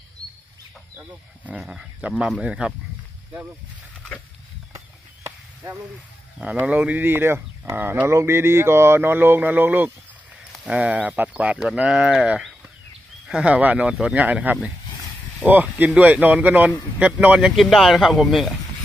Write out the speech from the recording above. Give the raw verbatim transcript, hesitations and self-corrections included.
อ่าจำมั่มเลยนะครับ อ่านอนลงดีๆเร็วอ่านอนลงดีๆก่อนนอนลงนอนลงลูก อ่าปัดกวาดก่อนนะ ว่านอนสอนง่ายนะครับนี่ โอ้กินด้วยนอนก็นอนนอนยังกินได้นะครับผมนี่